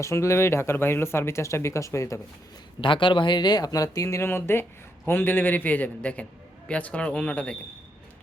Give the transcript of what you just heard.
On delivery, ঢাকার বাইরে হলে সার্ভিস চার্জটা বিকাশ করে দিতে হবে। ঢাকার বাইরে আপনারা 3 দিনের মধ্যে হোম ডেলিভারি পেয়ে যাবেন। দেখেন পেঁয়াজ কালার ওড়নাটা দেখেন।